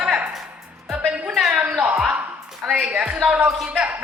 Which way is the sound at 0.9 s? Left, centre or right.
Centre.